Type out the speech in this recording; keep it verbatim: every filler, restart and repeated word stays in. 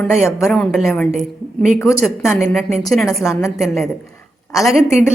ఎవ్వరూ ఉండలేమండి. మీకు చెప్తున్నాను, నిన్నటి నుంచి నేను అసలు అన్నం తినలేదు. అలాగే తిండి.